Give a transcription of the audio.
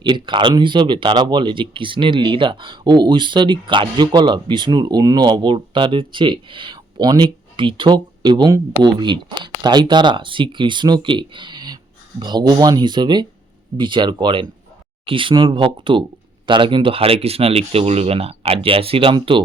এর কারণ হিসাবে তারা বলে যে কৃষ্ণের লীলা ও ঐশ্বরিক কার্যকলাপ বিষ্ণুর অন্য অবতারের চেয়ে অনেক পৃথক এবং গভীর। তাই তারা শ্রীকৃষ্ণকে ভগবান হিসেবে বিচার করেন। কৃষ্ণর ভক্ত তারা কিন্তু হরে কৃষ্ণা লিখতে বলবে না, আর জয় শ্রীরাম তো।